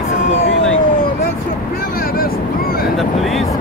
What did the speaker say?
Will be like, Oh, let's feel it. Let's do it. And the police.